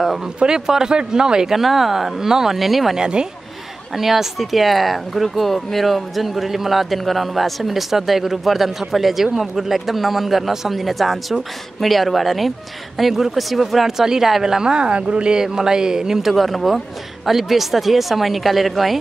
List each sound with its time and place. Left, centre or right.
0.0 s speech: centre
1.5 s speech: centre
3.0 s speech: right
3.9 s speech: centre
16.3 s speech: centre